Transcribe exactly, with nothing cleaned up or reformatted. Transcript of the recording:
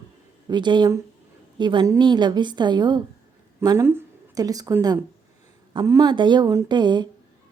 విజయం ఇవన్నీ లభిస్తాయో మనం తెలుసుకుందాం. అమ్మ దయ ఉంటే.